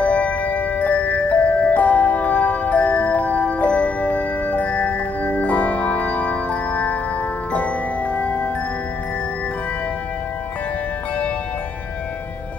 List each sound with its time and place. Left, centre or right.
0.0 s music: left